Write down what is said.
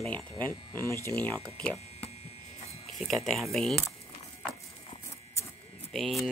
Bem, ó, tá vendo? Um monte de minhoca aqui, ó. Que fica a terra bem, bem.